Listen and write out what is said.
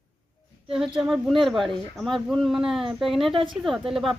এটা হচ্ছে আমার বোনের বাড়ি। আমার বোন মানে প্রেগনেন্ট আছে, তো তাহলে বাপ।